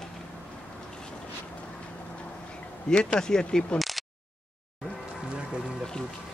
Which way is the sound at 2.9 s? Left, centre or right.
Centre.